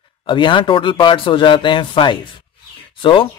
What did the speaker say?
अब यहाँ total parts हो जाते हैं 5। सो।